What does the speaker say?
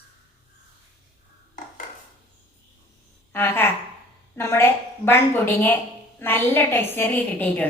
ആഹാ, നമ്മുടെ bun pudding നല്ല ടെക്സ്ചറിൽ കിട്ടിയിട്ടുണ്ട്.